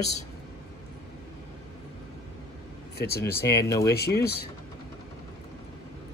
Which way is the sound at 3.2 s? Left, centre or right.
Centre.